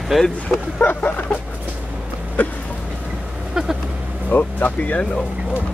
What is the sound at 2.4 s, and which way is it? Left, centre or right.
Speech, left.